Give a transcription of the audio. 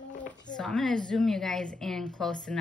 So I'm gonna zoom you guys in close enough.